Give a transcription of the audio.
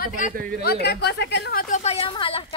Otra cosa es que nosotros vayamos a las